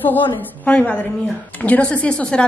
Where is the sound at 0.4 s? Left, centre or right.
Centre.